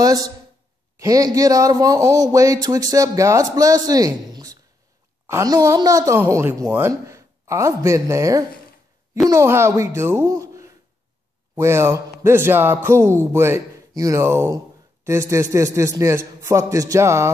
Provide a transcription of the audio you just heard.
Us can't get out of our own way to accept God's blessings. I know I'm not the only one. I've been there. You know how we do. Well, this job cool, but you know, this, this, this, this, this, fuck this job.